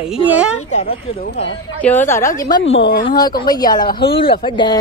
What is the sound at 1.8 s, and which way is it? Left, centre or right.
Speech, centre.